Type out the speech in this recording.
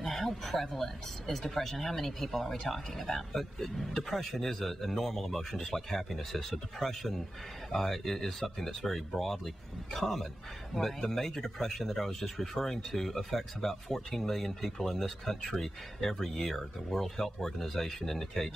How prevalent is depression? How many people are we talking about? Depression is a normal emotion, just like happiness is. So depression is something that's very broadly common. But the major depression that I was just referring to affects about 14 million people in this country every year. The World Health Organization indicates.